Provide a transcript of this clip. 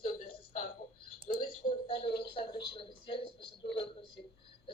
Одеси скаргу Левицького Віталія Олександровича на бездіяльність посадових осіб.